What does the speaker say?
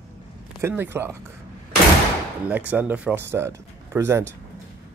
Finley Clark and Alexander Frostad present.